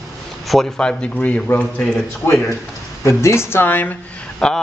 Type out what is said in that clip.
45-degree rotated square, but this time